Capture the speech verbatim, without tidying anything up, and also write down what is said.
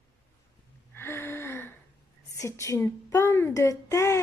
C'est une pomme de terre.